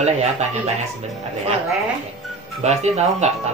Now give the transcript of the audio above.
Boleh ya tanya-tanya sebentar ya? Boleh. Oke. Mbak Asti tahu nggak?